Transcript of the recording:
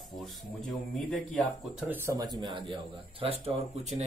Force. मुझे उम्मीद है कि आपको थ्रस्ट समझ में आ गया होगा। थ्रस्ट और कुछ नहीं।